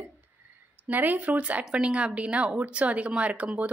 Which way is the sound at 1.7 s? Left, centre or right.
Centre.